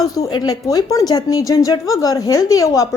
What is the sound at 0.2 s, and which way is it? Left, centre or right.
Speech, left.